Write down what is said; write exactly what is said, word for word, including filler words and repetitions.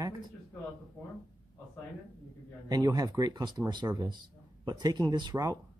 Please just fill out the form. I'll sign it and you can be on your And you'll have great customer service. But taking this route